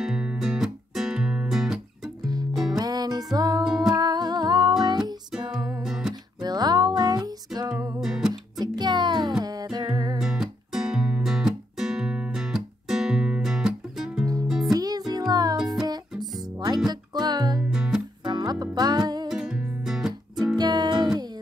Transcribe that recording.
And when he's low, I'll always know we'll always go together. It's easy, love fits like a glove from up above. Together.